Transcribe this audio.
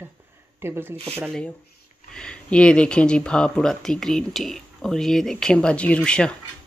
Table के लिए कपड़ा ले आओ। ये देखें जी भाप उड़ाती ग्रीन टी। और ये देखें बाजी रूशा।